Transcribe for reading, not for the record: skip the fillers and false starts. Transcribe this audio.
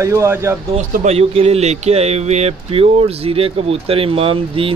भाइयों आज आप दोस्त भाइयों के लिए लेके आए हुए हैं प्योर जीरे कबूतर इमामदीन।